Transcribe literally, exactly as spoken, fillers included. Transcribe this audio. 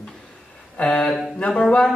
Uh, number one.